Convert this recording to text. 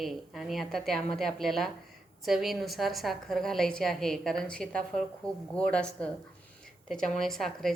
आणि आता त्यामध्ये आपल्याला चवीनुसार साखर घालायची आहे, कारण सीताफळ खूप गोड असतं, त्याच्यामुळे साखरेचा.